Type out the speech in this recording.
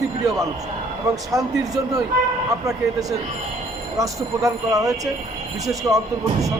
প্রিয় মানুষ এবং শান্তির জন্যই আপনাকে এদেশের রাষ্ট্রপ্রধান করা হয়েছে, বিশেষ করে অন্তর্বর্তী।